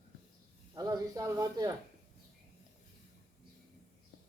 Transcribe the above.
હાલો, વિશાલ વાંચે.